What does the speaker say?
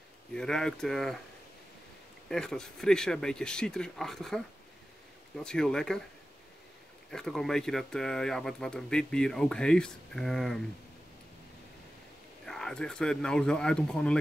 Je ruikt echt dat frisse, een beetje citrusachtige. Dat is heel lekker. Echt ook een beetje dat, ja, wat een wit bier ook heeft. Ja, het is echt, het nodigt wel uit om gewoon een